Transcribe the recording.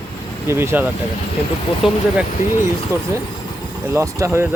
কি 20,000 টাকা। কিন্তু প্রথম যে ব্যক্তি ইউজ করছে লসটা হয়ে।